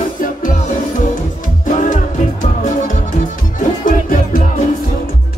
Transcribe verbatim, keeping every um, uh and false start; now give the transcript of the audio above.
Fuerte aplauso para mi Paula, un fuerte aplauso.